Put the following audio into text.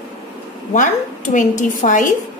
125.